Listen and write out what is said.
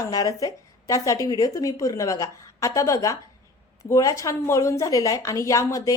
सांगणारच आहे, त्यासाठी व्हिडिओ तुम्ही पूर्ण बघा. आता बघा, गोळा छान मळून झालेला आहे आणि यामध्ये.